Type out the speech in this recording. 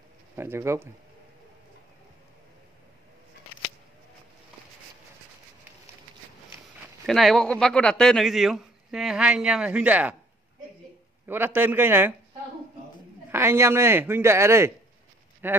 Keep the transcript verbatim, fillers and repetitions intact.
Lại cho gốc này. Cái này bác, bác có đặt tên là cái gì không? Hai anh em này, huynh đệ à? Có đặt tên cây này không? Hai anh em đây, huynh đệ đây.